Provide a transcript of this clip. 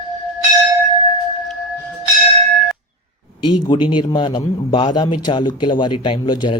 ఈ గుడి నిర్మాణం బాదామి చాళుక్యుల వారి టైంలో.